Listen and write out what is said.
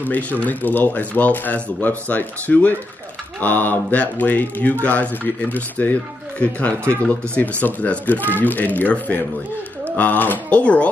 Information link below, as well as the website to it. That way, you guys, if you're interested, could kind of take a look to see if it's something that's good for you and your family. Overall,